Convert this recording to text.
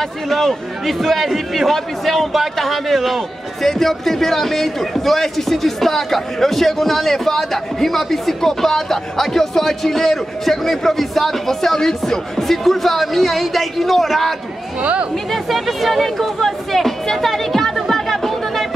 Vacilão, isso é hip hop, isso é um baita ramelão. Cê tem o temperamento, do oeste se destaca. Eu chego na levada, rima psicopata. Aqui eu sou artilheiro, chego no improvisado. Você é o Itzel, se curva a minha ainda é ignorado. Me decepcionei com você, cê tá ligado, vagabundo, não é.